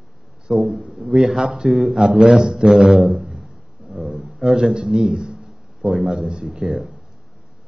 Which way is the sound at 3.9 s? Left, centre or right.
Centre.